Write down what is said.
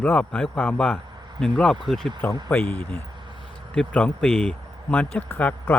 รอบหมายความว่า1รอบคือ12 ปีเนี่ย12 ปีมันจะกลับ